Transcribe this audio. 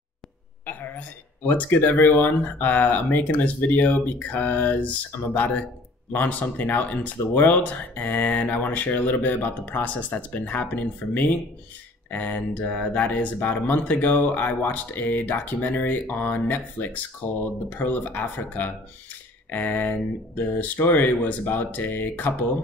All right. What's good, everyone? I'm making this video because I'm about to launch something out into the world, and I want to share a little bit about the process that's been happening for me. And that is about a month ago, I watched a documentary on Netflix called The Pearl of Africa. And the story was about a couple.